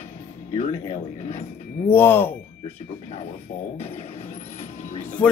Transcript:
You're an alien. Whoa. You're super powerful. For